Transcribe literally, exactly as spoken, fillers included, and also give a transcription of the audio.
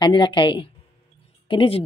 Kanila kay kini jud.